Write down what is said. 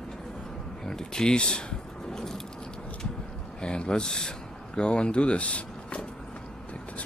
Here are the keys, and let's go and do this. Take this.